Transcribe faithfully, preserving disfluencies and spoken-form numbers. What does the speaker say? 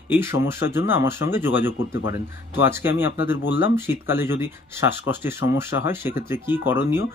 এই সমস্যার জন্য আমার সঙ্গে যোগাযোগ করতে পারেন। তো আজকে আমি আপনাদের বললাম শীতকালে যদি শ্বাসকষ্টের সমস্যা হয় সেক্ষেত্রে কী করণীয়।